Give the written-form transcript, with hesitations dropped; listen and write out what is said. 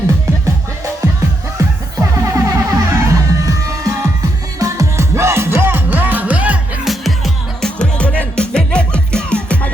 เฮ้เฮ้เฮ้เฮ้ เล่นเล่นเล่น